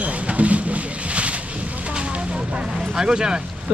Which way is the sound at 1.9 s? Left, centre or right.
Right.